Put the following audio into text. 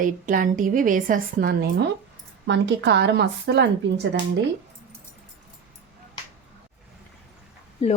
ఇట్లాంటివి వేసేస్తున్నాను నేను. మనకి కారం అస్సలు అనిపించదండి. లో.